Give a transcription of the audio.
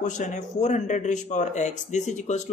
Question है 400 raise power x, this is equals to।